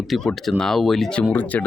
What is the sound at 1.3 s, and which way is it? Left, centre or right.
Speech, left.